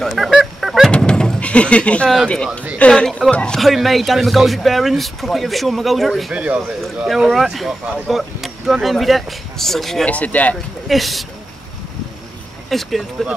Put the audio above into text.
I got homemade Danny McGoldrick bearings, property of Sean McGoldrick. They're alright. Got blunt envy deck. It's a deck. It's good, but the